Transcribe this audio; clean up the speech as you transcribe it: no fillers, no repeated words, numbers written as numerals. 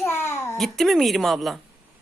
Gitti mi Mihrim abla?